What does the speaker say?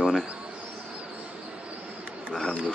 Da.